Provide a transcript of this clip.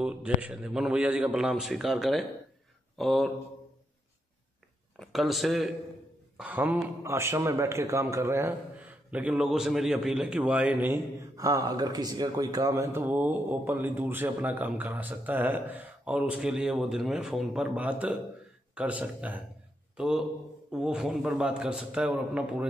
जय शनिदेव। मनु भैया जी का प्रणाम स्वीकार करें। और कल से हम आश्रम में बैठ के काम कर रहे हैं, लेकिन लोगों से मेरी अपील है कि वो आए नहीं। हाँ, अगर किसी का कोई काम है तो वो ओपनली दूर से अपना काम करा सकता है और उसके लिए वो दिन में फ़ोन पर बात कर सकता है, तो वो फ़ोन पर बात कर सकता है और अपना पूरे।